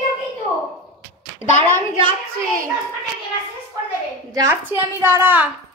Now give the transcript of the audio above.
দাঁড়া, আমি যাচ্ছি, যাচ্ছি আমি, দাঁড়া।